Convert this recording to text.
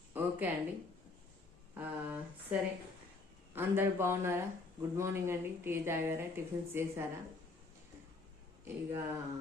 Okay అండి. సరే, అందరు బాగున్నారా? గుడ్ మార్నింగ్ అండి. టీ తాగారా? టిఫిన్స్ చేశారా? ఇక.